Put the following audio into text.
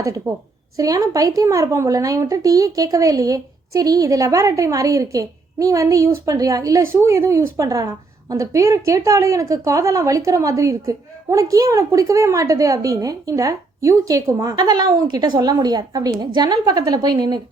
பார்த்துட்டு போ. சரியான பைத்தியமாக இருப்பான் போல, நான் இவன்கிட்ட டீயே கேட்கவே இல்லையே. சரி இது லெபார்டரி மாதிரி இருக்கே, நீ வந்து யூஸ் பண்ணுறியா இல்லை ஷூ எதுவும் யூஸ் பண்ணுறானா? அந்த பேரை கேட்டாலே எனக்கு காதெல்லாம் வலிக்கிற மாதிரி இருக்கு, உனக்கு ஏன் அவனை பிடிக்கவே மாட்டுது அப்படின்னு இந்த யூ கேட்குமா? அதெல்லாம் உன்கிட்ட சொல்ல முடியாது அப்படின்னு ஜன்னல் பக்கத்தில் போய் நின்று.